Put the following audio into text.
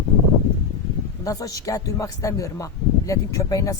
Bundan sonra şikayet duymak istemiyorum ha. Milletin köpeğine.